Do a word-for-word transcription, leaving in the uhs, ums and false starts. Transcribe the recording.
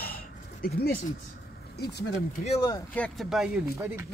Ik mis iets. Iets met een brillengekte bij jullie. Bij die,